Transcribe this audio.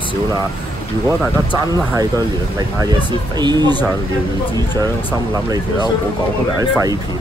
少啦。如果大家真係對寧夏夜市非常了如指掌，心諗你條友唔好講嚟啲廢片。